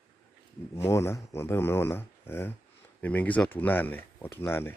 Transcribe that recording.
Umeona, nadhani umeona, eh? Nimeingiza watu nane, watu nane.